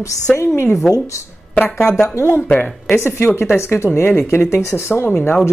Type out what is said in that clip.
100 milivolts para cada 1 ampere. Esse fio aqui está escrito nele que ele tem seção nominal de